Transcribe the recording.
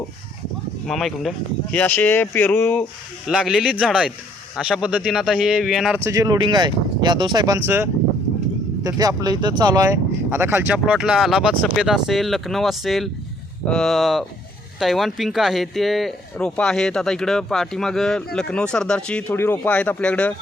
मामा इकडून द्या. हे असे पेरू लागलेलीच झाडं आहेत. अशा पद्धतीनं आता हे VNRचं जे लोडिंग आहे यादव साहेबांचं, तर ते आपलं इथं चालू आहे. आता खालच्या प्लॉटला अलाहाबाद सफेद असेल, लखनौ असेल, तैवान पिंक आहे, ते रोपं आहेत. आता इकडं पाठीमागं लखनौ सरदारची थोडी रोपं आहेत आपल्याकडं.